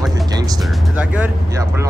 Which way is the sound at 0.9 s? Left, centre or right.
Centre.